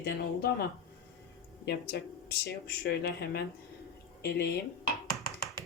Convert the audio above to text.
Oldu ama yapacak bir şey yok. Şöyle hemen eleyeyim.